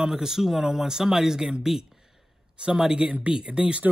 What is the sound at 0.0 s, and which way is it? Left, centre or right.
Speech, centre.